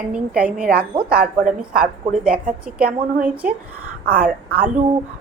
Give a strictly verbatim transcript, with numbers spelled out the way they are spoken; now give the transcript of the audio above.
Standing টাইমে রাখবো, তারপর আমি সার্ভ করে দেখাচ্ছি কেমন হয়েছে। আর আলু।